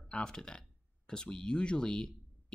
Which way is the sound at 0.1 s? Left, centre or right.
Centre.